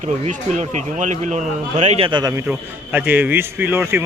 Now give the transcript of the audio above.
મિત્રો, 20 પિલોરથી 44 પિલોર ભરાઈ જતા હતા મિત્રો. આજે 20 પિલોરથી.